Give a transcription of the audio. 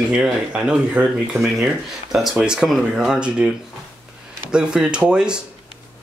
Here, I know he heard me come in here. That's why he's coming over here, aren't you, dude? Looking for your toys?